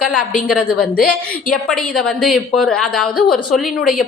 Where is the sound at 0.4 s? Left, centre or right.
Centre.